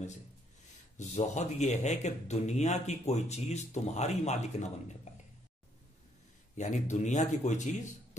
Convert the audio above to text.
में से। ज़ुहद ये है कि दुनिया की कोई चीज तुम्हारी मालिक ना बनने पाए, यानी दुनिया की कोई चीज।